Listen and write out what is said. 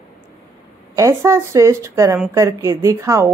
ऐसा श्रेष्ठ कर्म करके दिखाओ।